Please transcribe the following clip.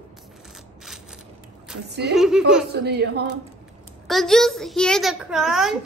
See؟ فوق الصينية هون. Could you hear the crunch?